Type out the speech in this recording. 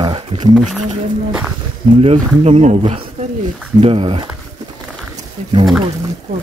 Это может, ну, лет намного. Да. Вот.